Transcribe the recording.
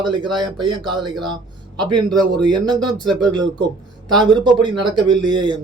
காதலிக்கிறான், என் பையன் காதலிக்கிறான் அப்படின்ற ஒரு எண்ணங்களும் சில பேர்கள் இருக்கும். தான் விருப்பப்படி நடக்கவில்லையே.